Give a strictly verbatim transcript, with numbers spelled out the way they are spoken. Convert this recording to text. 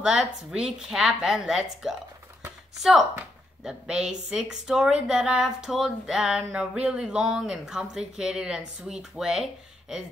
Let's recap and let's go. So, the basic story that I have told in a really long and complicated and sweet way is.